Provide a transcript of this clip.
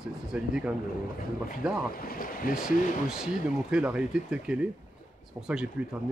C'est ça l'idée quand même de la photographie d'art, mais c'est aussi de montrer la réalité telle qu'elle est. C'est pour ça que j'ai pu être amené.